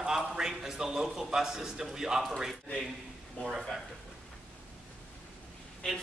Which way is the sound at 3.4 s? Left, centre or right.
Left.